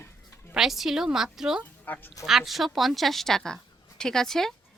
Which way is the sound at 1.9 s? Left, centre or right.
Left.